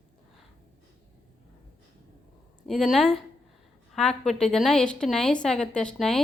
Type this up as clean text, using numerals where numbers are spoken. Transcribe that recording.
ಇದನ್ನು ಹಾಕ್ಬಿಟ್ಟು ಇದನ್ನು ಎಷ್ಟು ನೈಸ್ ಆಗುತ್ತೆ ಅಷ್ಟು ನೈಸ್.